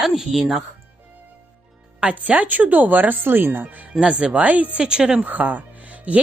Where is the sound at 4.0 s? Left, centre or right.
Centre.